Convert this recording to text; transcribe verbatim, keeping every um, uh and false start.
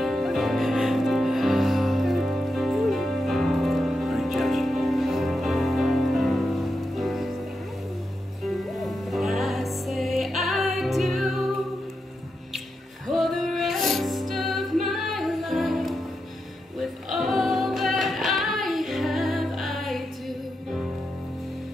All right, Josh. I say I do for the rest of my life. With all that I have, I do.